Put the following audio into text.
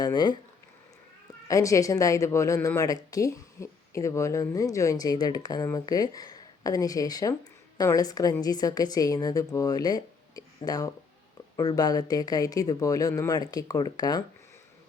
അതിനുശേഷം ദാ ഇതുപോലെ ഒന്ന് മടക്കി ഇതുപോലെ ഒന്ന് ജോയിൻ ചെയ്തെടുക്കാം നമുക്ക്. അതിനുശേഷം നമ്മൾ സ്ക്രഞ്ചീസൊക്കെ ചെയ്യുന്നത് പോലെ ഇതാ ഉൾഭാഗത്തേക്കായിട്ട് ഇതുപോലെ ഒന്ന് മടക്കി കൊടുക്കാം.